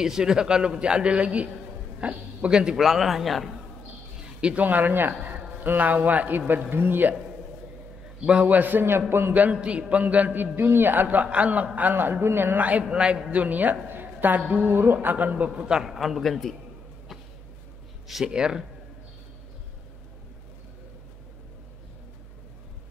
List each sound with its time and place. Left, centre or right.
0.0 s a man's voice: centre
2.8 s a man's voice: centre
4.4 s speech: right
4.6 s a man's voice: right
8.3 s a man's voice: right
9.3 s a man's voice: right
11.9 s speech: right
12.5 s a man's voice: right
12.8 s a woman's voice: centre
15.5 s a man's voice: centre
15.8 s a man's voice: centre
18.0 s speech: centre
18.3 s speech: centre